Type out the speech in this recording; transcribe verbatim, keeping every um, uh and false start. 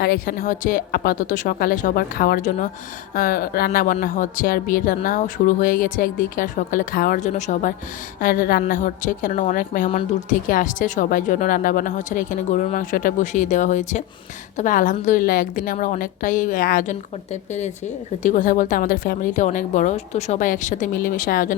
আর এখানে হচ্ছে আপাতত সকালে সবার খাওয়ার জন্য রান্না বান্না হচ্ছে, আর বিয়ের রান্নাও শুরু হয়ে গেছে একদিকে, আর সকালে খাওয়ার জন্য সবার রান্না হচ্ছে, কেননা অনেক মেহমান দূর থেকে আসছে, সবার জন্য রান্না বান্না হচ্ছে। আর এখানে গরুর মাংসটা বসিয়ে দেওয়া হয়েছে। তবে আলহামদুলিল্লাহ একদিনে আমরা অনেকটাই আয়োজন করতে পেরেছি। সত্যি কথা বলতে আমাদের ফ্যামিলিটা অনেক বড়, তো সবাই একসাথে মিলেমিশে আয়োজন।